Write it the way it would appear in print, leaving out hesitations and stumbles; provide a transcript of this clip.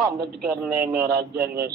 అంబేద్కర్ని మేము రాజ్యాంగం.